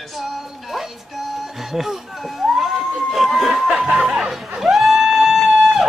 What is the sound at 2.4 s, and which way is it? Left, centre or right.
Crowd, centre.